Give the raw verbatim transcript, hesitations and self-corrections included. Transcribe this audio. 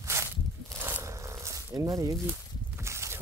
옛날에 여기.